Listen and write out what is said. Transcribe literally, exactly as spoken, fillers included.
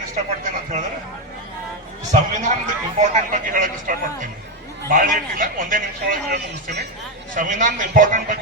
ಇಷ್ಟಪಡ್ತೀನಿ ಅಂತ ಹೇಳಿದ್ರೆ, ಸಂವಿಧಾನದ ಇಂಪಾರ್ಟೆಂಟ್ ಬಗ್ಗೆ ಹೇಳಕ್ ಇಷ್ಟಪಡ್ತೀನಿ. ಭಾಳ ಲೇಟ್ ಇಲ್ಲ, ಒಂದೇ ನಿಮಿಷ ಒಳಗೆ ಹೇಳಿ ಮುಗಿಸ್ತೀನಿ. ಸಂವಿಧಾನದ ಇಂಪಾರ್ಟೆಂಟ್ ಬಗ್ಗೆ.